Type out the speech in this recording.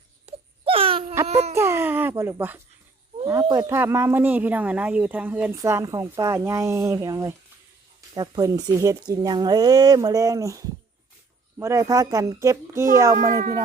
อัปปะจ้าบ่ลูกบ่ เปิดภาพมาเมื่อนี้พี่น้องอะนะอยู่ทางเฮือนซานของป้าใหญ่พี่น้องเลย จากเพิ่นสิเฮ็ดกินหยังเอ้ยมื้อแรงนี่ บ่ได้พากันเก็บเกี่ยวมื้อนี้พี่น้อง.